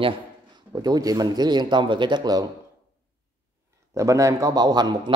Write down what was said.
Nha. Cô chú chị mình cứ yên tâm về cái chất lượng. Thì bên em có bảo hành 1 năm.